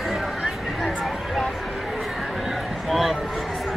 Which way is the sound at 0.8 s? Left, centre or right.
Centre.